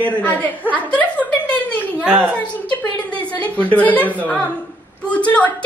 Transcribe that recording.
അതെ, അത്ര ഫുഡ് ഉണ്ടായിരുന്നു. ഇനി ഞാൻ വിചാരിച്ചു, എനിക്ക് പേടി എന്താ വെച്ചാല് ചില പൂച്ചകൾ ഒറ്റ.